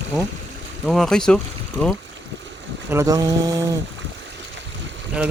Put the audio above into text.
Oh. Oh, mga guys, oh. Oh. Talagang.